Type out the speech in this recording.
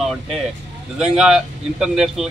అంటే నిజంగా ఇంటర్నేషనల్.